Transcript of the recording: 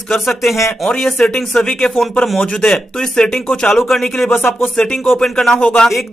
कर सकते हैं और ये सेटिंग सभी के फोन पर मौजूद है। तो इस सेटिंग को चालू करने के लिए बस आपको सेटिंग को ओपन करना होगा। एक